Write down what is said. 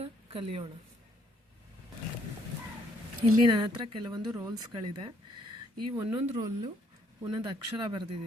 ಕಲಿಯೋಣ. ಇಲ್ಲಿ ನನ್ನ ಹತ್ರ ಕೆಲವೊಂದು ರೋಲ್ಸ್ಗಳಿದೆ. ಈ ಒಂದೊಂದು ರೋಲು ಒಂದೊಂದು ಅಕ್ಷರ ಬರೆದಿದ್ದೀನಿ.